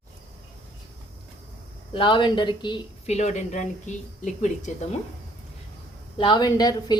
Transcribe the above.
లావెండర్కి ఫిలోడెండ్రాన్కి liquid ఇచ్చేద్దాము. Lavender.